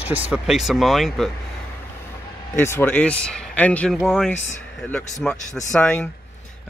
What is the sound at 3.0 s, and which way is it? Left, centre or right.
Speech, left.